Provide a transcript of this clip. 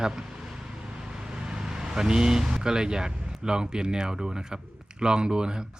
ครับ วันนี้ก็เลยอยากลองเปลี่ยนแนวดูนะครับ ลองดูนะครับ